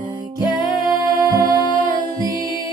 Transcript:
Kelly.